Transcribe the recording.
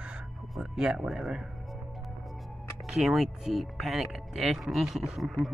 Yeah, whatever. Can't wait to see Panic at Disney.